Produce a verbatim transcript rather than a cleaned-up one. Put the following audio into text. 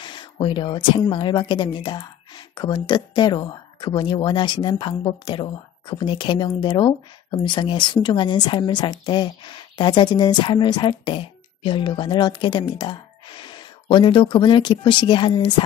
오히려 책망을 받게 됩니다. 그분 뜻대로, 그분이 원하시는 방법대로, 그분의 계명대로 음성에 순종하는 삶을 살 때, 낮아지는 삶을 살 때 면류관을 얻게 됩니다. 오늘도 그분을 기쁘시게 하는 삶,